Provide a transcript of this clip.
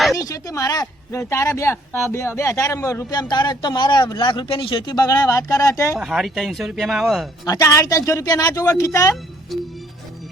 ની શેતી મારા તારા 2000 રૂપિયા તારા તો મારા લાખ રૂપિયાની શેતી બગડે વાત કરે તે. 350 રૂપિયામાં આવે. હતા 350 રૂપિયા ના જોવે ખીચા એમ.